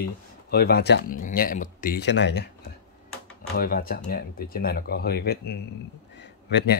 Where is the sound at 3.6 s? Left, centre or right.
Left.